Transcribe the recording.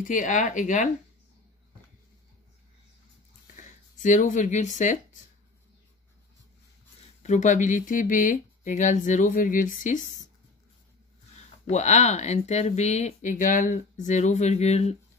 A égale 0,7, probabilité B égale 0,6 و A inter B égale 0.